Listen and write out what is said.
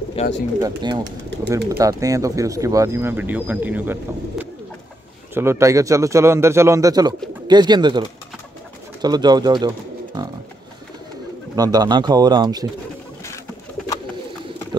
क्या सीन करते हैं वो, तो फिर बताते हैं, तो फिर उसके बाद ही मैं वीडियो कंटिन्यू करता हूँ। चलो टाइगर चलो चलो अंदर चलो, अंदर चलो, केज के अंदर चलो, चलो जाओ जाओ जाओ। हाँ अपना दाना खाओ आराम से। तो।